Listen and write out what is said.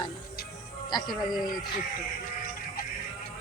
না, একেবারে ছোট্ট।